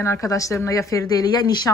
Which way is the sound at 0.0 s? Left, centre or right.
Centre.